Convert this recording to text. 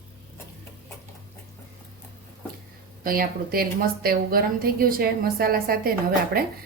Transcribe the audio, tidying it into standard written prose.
તો અહીંયા આપણું તેલ મસ્ત એવું ગરમ થઈ ગયું છે મસાલા સાથે ને હવે આપણે